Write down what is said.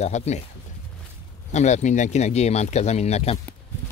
Hát miért? Nem lehet mindenkinek gyémánt keze, mint nekem.